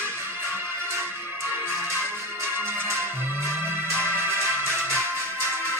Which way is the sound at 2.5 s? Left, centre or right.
Right.